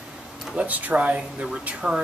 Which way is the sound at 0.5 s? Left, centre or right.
Right.